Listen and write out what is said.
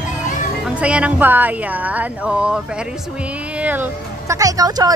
Ang saya ng bayan. Oh, Ferris wheel. Saka ikaw, Cholo.